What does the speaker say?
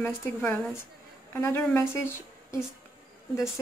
Domestic violence. Another message is the